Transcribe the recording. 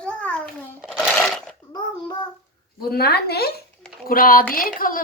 Bunlar ne? Kurabiye kalıbı.